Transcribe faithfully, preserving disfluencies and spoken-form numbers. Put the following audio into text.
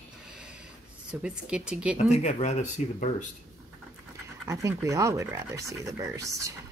So it's get to getting. I think I'd rather see the burst. I think we all would rather see the burst.